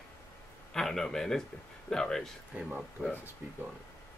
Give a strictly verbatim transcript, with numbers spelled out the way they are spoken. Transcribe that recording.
I don't know, man. It's, it's outrageous. Ain't my place to speak on it.